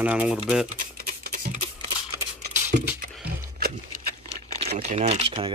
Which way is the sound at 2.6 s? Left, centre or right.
Centre.